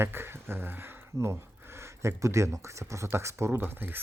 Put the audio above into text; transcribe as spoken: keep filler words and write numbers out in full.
Як, е, ну, як будинок. Це просто так споруда, так.